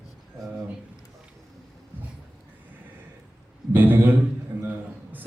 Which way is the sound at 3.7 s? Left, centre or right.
Right.